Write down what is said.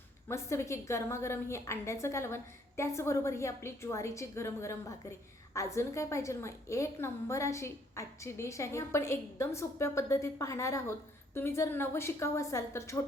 मस्तपैकी गरमागरम ही अंड्याचं कालवण, त्याचबरोबर ही आपली ज्वारीची गरम गरम भाकरी. अजून काय पाहिजे मग? एक नंबर अशी आजची डिश आहे. आपण एकदम सोप्या पद्धतीत पाहणार आहोत. तुम्ही जर नवं शिकावं असाल तर छोट्या